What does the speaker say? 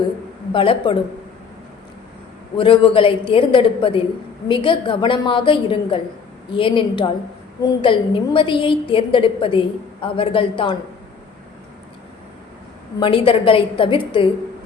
பலப்படும். உறவுகளை தேர்ந்தெடுப்பதில் மிக கவனமாக இருங்கள். ஏனென்றால் உங்கள் நிம்மதியை தேர்ந்தெடுப்பதே அவர்கள்தான். மனிதர்களை தவிர்த்து.